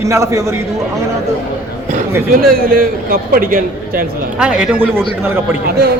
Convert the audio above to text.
ഇന്നാളെ ഫേവർ ചെയ്തു, അങ്ങനെ അത്. സിജുവിന്റെ ഇതില് കപ്പടിക്കാൻ ചാൻസ് ഉള്ളതാണ്. ഏറ്റവും കൂടുതൽ വോട്ട് കിട്ടുന്ന ആൾ കപ്പടിക്കും. അത്.